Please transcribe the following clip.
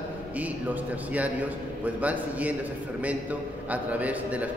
Y los terciarios pues van siguiendo ese fermento a través de las